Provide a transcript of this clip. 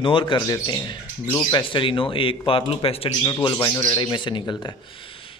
Ignore कर देते हैं। ब्लू पेस्टलिनो एक par blue pastelino to albino red eye में से निकलता है।